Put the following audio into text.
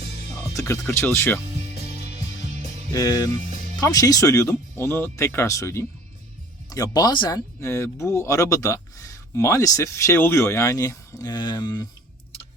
Tıkır tıkır çalışıyor. Tam şeyi söylüyordum. Onu tekrar söyleyeyim. Ya bazen bu arabada maalesef şey oluyor yani.